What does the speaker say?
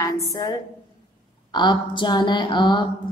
Cancel, up जाना है, up.